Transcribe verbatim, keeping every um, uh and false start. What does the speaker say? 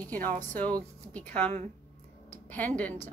You can also become dependent.